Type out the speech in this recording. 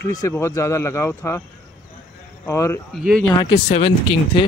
से बहुत ज़्यादा लगाव था और ये यहाँ के 7th king थे।